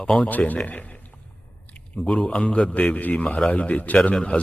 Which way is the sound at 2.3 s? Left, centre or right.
Left.